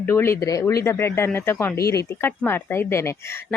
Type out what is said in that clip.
ಉಳಿದರೆ ಉಳಿದ ಬ್ರೆಡ್ಡನ್ನು ತಗೊಂಡು ಈ ರೀತಿ ಕಟ್ ಮಾಡ್ತಾ ಇದ್ದೇನೆ.